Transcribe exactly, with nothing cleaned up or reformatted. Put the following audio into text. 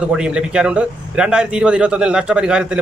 കോടിയും ലഭിക്കാനുണ്ട്. രണ്ടായിരത്തി ഇരുപത് ഇരുപത്തൊന്നിൽ നഷ്ടപരിഹാരത്തിൽ.